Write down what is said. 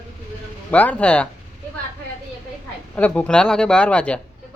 12 થયા. એટલે ભૂખ ના લાગે? 12 વાગ્યા.